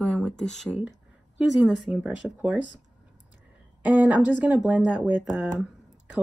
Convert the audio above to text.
Going with this shade, using the same brush, of course. And I'm just gonna blend that with a